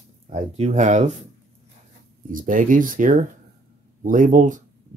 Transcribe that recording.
I do have these baggies here labeled.